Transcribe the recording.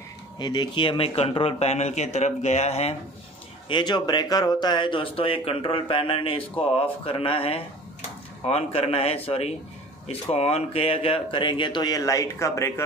ये देखिए मैं कंट्रोल पैनल के तरफ गया है। ये जो ब्रेकर होता है दोस्तों, ये कंट्रोल पैनल ने इसको ऑफ करना है, ऑन करना है, सॉरी। इसको ऑन किया करेंगे तो ये लाइट का ब्रेकर।